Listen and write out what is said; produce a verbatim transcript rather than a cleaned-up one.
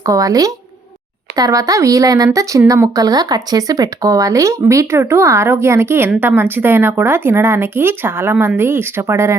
కోవాలి. తర్వాత వీలైనంత చిన్న ముక్కలుగా కట్ చేసి పెట్టుకోవాలి. బీట్రూట్ ఆరోగ్యానికి ఎంత మంచిదైనా కూడా తినడానికి చాలా మంది ఇష్టపడరు.